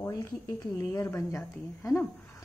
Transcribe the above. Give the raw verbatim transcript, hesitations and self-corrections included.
Oil की एक layer बन जाती है, है ना।